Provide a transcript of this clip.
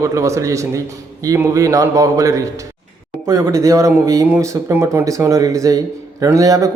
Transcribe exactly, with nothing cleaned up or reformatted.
కోట్లు వసూలు చేసింది. ఈ movie non Baahubali hit. ముప్పై ఒకటి దేవర మూవీ. ఈ movie September twenty సెవెన్లో రిలీజ్ అయ్యి రెండు వందల యాభై.